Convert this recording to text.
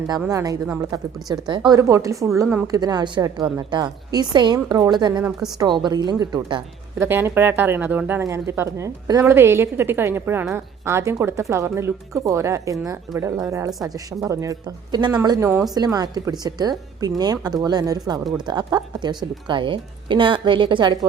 രണ്ടാമതാണ് ഇത് നമ്മൾ തപ്പിപ്പിടിച്ചെടുത്തത്. ആ ഒരു ബോട്ടിൽ ഫുള്ളും നമുക്ക് ഇതിനാവശ്യമായിട്ട് വന്നിട്ടാ. ഈ സെയിം റോള് തന്നെ നമുക്ക് സ്ട്രോബെറിയിലും കിട്ടും കേട്ടാ. ഇതൊക്കെ ഞാൻ ഇപ്പോഴായിട്ട് അറിയണം, അതുകൊണ്ടാണ് ഞാനിത് പറഞ്ഞത്. പിന്നെ നമ്മൾ വേലിയൊക്കെ കെട്ടി കഴിഞ്ഞപ്പോഴാണ് ആദ്യം കൊടുത്ത ഫ്ലവറിന് ലുക്ക് പോരാ എന്ന് ഇവിടെ ഉള്ള ഒരാൾ സജഷൻ പറഞ്ഞു കേട്ടോ. പിന്നെ നമ്മൾ നോസിൽ മാറ്റി പിടിച്ചിട്ട് പിന്നെയും അതുപോലെ തന്നെ ഒരു ഫ്ലവർ കൊടുത്തു. അപ്പം അത്യാവശ്യം ലുക്കായേ. പിന്നെ വേലിയൊക്കെ ചാടിപ്പോയി.